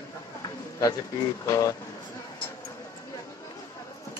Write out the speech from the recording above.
Grazie Picco.